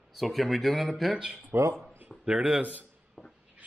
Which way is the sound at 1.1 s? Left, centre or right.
Centre.